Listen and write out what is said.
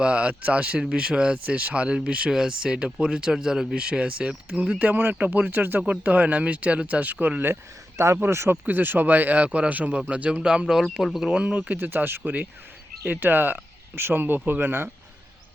বা চাষের বিষয় আছে, সারের বিষয় আছে, এটা পরিচর্যারও বিষয় আছে। কিন্তু তেমন একটা পরিচর্যা করতে হয় না মিষ্টি আলু চাষ করলে। তারপরে সব কিছু সবাই করা সম্ভব না। যেমনটা আমরা অল্প অল্প করে অন্য কিছু চাষ করি, এটা সম্ভব হবে না।